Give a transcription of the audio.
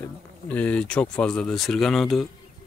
Çok fazla da ısırgan otu.